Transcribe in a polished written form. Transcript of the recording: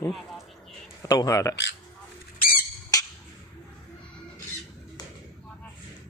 Atau hara.